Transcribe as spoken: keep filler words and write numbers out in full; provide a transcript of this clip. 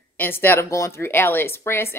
instead of going through AliExpress.